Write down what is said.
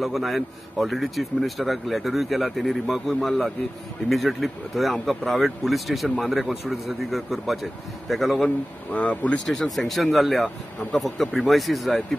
लागून हांवें already chief मिनिस्टराक लेटरूय केला, तेणी रिमार्कूय मारला की इमिजिएटली थंय आमकां private police station Mandrem constituency करपाचें. तेका लागून police station sanction जाल्लें आहा, आमकां फक्त प्रिमायसीस जाय ती.